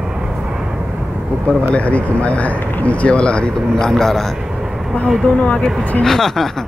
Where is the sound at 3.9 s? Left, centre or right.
Centre.